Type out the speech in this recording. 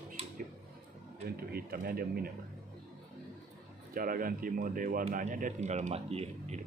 Positif. Jadi untuk hitamnya dia min ya. Cara ganti mode warnanya dia tinggal mati hidup.